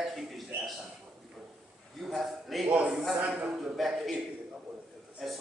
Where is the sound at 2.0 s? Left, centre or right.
Centre.